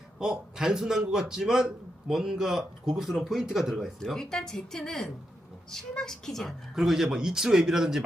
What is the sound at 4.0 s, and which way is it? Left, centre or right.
A woman's voice, centre.